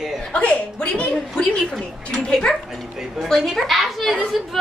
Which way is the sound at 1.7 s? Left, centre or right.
Centre.